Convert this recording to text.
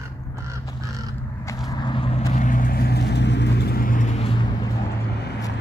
(no speech)